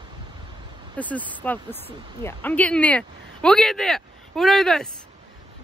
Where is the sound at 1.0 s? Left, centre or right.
Centre.